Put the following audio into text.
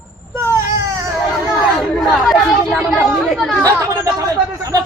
নাম আমরা শুনি নাই। থামেন, থামেন, আমরা।